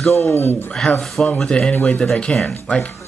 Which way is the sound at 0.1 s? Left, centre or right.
Left.